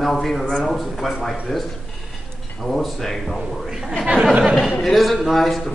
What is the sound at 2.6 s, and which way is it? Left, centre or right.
Speech, centre.